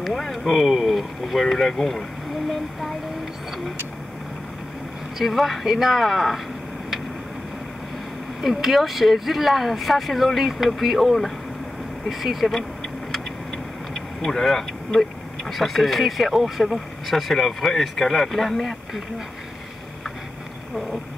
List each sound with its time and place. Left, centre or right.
0.0 s speech: centre
5.2 s speech: centre
8.4 s speech: centre
13.9 s speech: centre